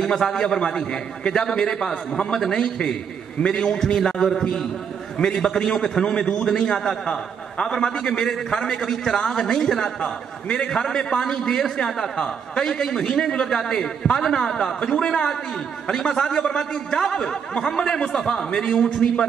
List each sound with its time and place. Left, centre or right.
0.0 s a man's voice: centre
9.9 s a man's voice: left